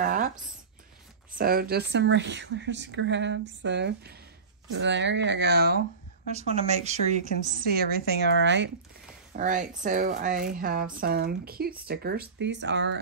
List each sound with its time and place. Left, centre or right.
0.0 s a sound: right
1.3 s speech: right
6.2 s speech: centre